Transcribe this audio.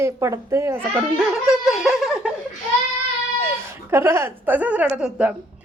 पडते असं करून रडत होता. खरंच तसंच रडत होता.